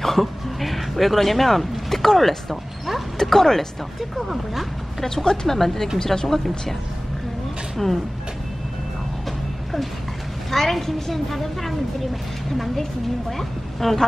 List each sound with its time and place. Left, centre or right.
0.0 s speech: centre
3.2 s a woman's voice: centre
5.0 s speech: left
5.5 s a woman's voice: centre
7.8 s a woman's voice: centre
10.5 s a woman's voice: centre
13.4 s a woman's voice: centre